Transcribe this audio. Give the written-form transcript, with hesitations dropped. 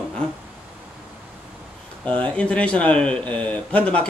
International Fund Market.